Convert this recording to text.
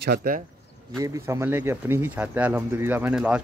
छत है, ये भी समझ लें कि अपनी ही छत है अल्हम्दुलिल्लाह। मैंने लास्ट।